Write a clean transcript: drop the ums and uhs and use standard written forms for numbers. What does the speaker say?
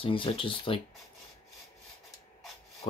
Things that just like.